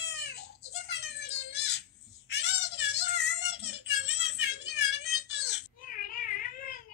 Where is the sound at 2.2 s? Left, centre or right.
Left.